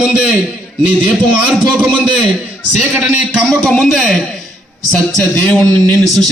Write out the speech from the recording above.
ముందే, నీ దీపం ఆరిపోకముందే, చీకటిని కమ్మక ముందే సత్య దేవుణ్ణి నిన్ను.